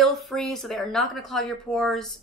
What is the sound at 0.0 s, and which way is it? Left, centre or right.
Speech, centre.